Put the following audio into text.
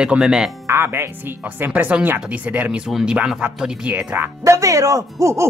Come me. Ah beh, sì, ho sempre sognato di sedermi su un divano fatto di pietra. Davvero?